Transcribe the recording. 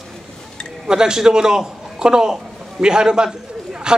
私どものこの三春。